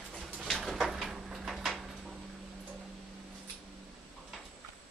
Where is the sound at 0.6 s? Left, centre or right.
Centre.